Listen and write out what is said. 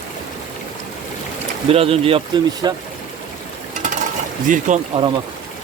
Biraz önce yaptığım işlem zirkon aramak.